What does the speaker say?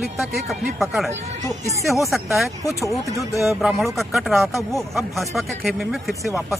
तक एक अपनी पकड़ है। तो इससे हो सकता है कुछ वोट जो ब्राह्मणों का कट रहा था वो अब भाजपा के खेमे में फिर से वापस।